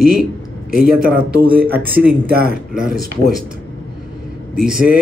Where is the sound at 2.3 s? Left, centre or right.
Right.